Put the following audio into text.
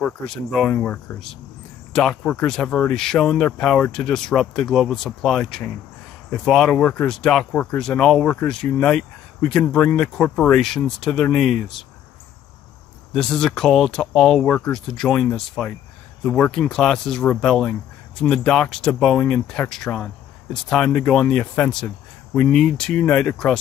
Workers and Boeing workers. Dockworkers have already shown their power to disrupt the global supply chain. If auto workers, dock workers, and all workers unite, we can bring the corporations to their knees. This is a call to all workers to join this fight. The working class is rebelling, from the docks to Boeing and Textron. It's time to go on the offensive. We need to unite across